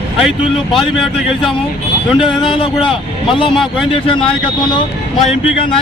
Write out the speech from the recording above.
5 తూర్లు భారీ మేరతో గెలిచాము. 2024లో కూడా మళ్ళా మా గోవిందేశ్వర నాయకత్వంలో, మా ఎంపీ గారి.